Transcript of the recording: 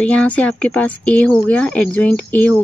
तो यहाँ से आपके पास ए हो गया, एडजॉइंट ए हो।